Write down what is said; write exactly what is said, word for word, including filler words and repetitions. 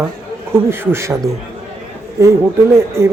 খুবই সুস্বাদু। এই হোটেলে।